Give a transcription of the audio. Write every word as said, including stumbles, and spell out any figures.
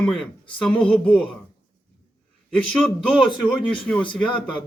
Самого Бога. Якщо до сьогоднішнього свята